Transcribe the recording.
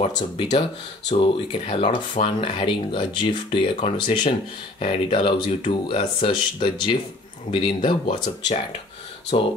WhatsApp beta. So you can have a lot of fun adding a GIF to your conversation, and it allows you to search the GIF within the WhatsApp chat. So